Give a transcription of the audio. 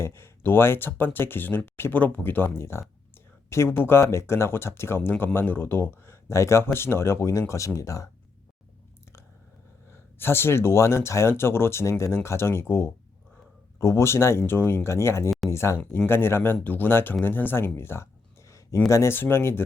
노화의 첫 번째 기준을 피부로 보기도 합니다. 피부가 매끈하고 잡티가 없는 것만으로도 나이가 훨씬 어려 보이는 것입니다. 사실 노화는 자연적으로 진행되는 과정이고 로봇이나 인조인간이 아닌 이상 인간이라면 누구나 겪는 현상입니다. 인간의 수명이